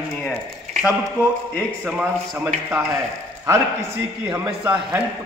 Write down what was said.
नहीं है, सबको एक समान समझता है, हर किसी की हमेशा हेल्प।